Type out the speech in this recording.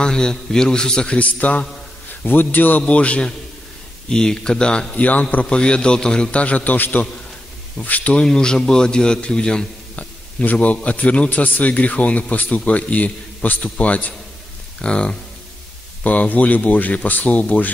Евангелие, веру в Иисуса Христа. Вот дело Божье. И когда Иоанн проповедовал, то он говорил также о том, что им нужно было делать людям. Нужно было отвернуться от своих греховных поступков и поступать по воле Божьей, по Слову Божьему.